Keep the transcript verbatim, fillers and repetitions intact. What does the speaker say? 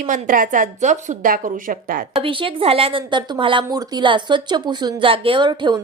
मंत्राचा जप सुद्धा करू शकतात. अभिषेक झाल्यानंतर तुम्हाला मूर्तीला स्वच्छ पुसून जागेवर ठेवून.